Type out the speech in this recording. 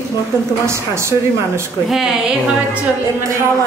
মতন তোমার শাশুড়ি মানুষ কই। হ্যাঁ, এইভাবে চলে মানে।